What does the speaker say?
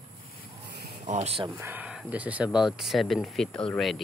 Awesome. This is about 7 feet already.